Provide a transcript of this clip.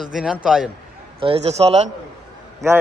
দিন তো আইন। তো এই যে চলেন।